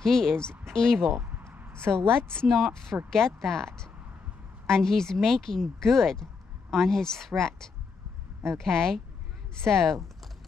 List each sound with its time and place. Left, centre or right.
0.0 s speech: centre
1.2 s a sound: right
1.7 s a woman's voice: right
2.4 s speech: centre